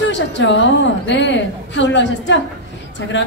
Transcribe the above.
추우셨죠? 네, 다 올라오셨죠? 자, 그럼.